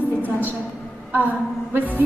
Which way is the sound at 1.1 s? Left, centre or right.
Right.